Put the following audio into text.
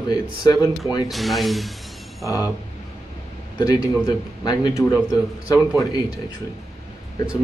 It's 7.9, the rating of the magnitude of the 7.8 actually. It's a